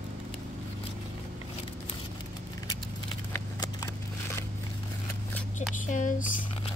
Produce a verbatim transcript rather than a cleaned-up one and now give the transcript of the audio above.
It shows.